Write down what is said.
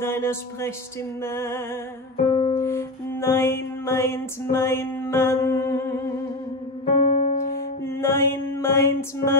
Deiner Sprechstimme. Nein, meint mein Mann. Nein, meint mein